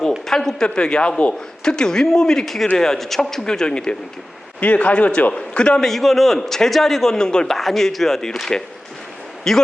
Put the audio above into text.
팔굽혀펴기 하고 특히 윗몸 일으키기를 해야지 척추 교정이 되는 게. 이해 가시겠죠? 그 다음에 이거는 제자리 걷는 걸 많이 해줘야 돼. 이렇게. 이걸.